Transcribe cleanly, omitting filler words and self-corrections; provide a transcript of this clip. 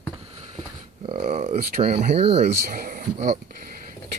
This tram here is about